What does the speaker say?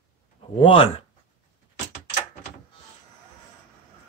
1.